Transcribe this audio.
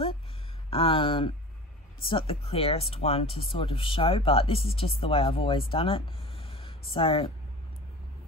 It's not the clearest one to sort of show, but this is just the way I've always done it. So